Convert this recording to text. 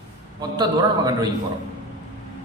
மொத்த தூரம் நம்ம கண்டுபிடிக்க போகிறோம்.